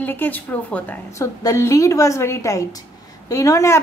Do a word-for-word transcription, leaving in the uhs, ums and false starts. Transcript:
Leakage proof होता है। So the lid was very tight. तो इन्होंने।